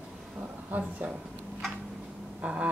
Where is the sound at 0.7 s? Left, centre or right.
Right.